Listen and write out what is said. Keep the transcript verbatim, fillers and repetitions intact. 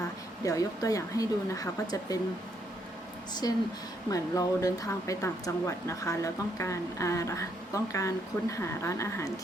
เดี๋ยวยกตัวอย่างให้ดูนะคะ ก็จะเป็น เช่นเหมือนเราเดินทางไปต่างจังหวัดนะคะ แล้วต้องการต้องการค้นหาร้านอาหาร